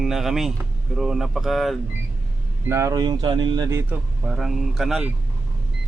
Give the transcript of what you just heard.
Na kami. Pero napaka narrow yung channel na dito. Parang kanal.